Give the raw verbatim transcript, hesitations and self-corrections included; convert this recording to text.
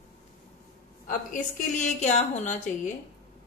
अब इसके लिए क्या होना चाहिए?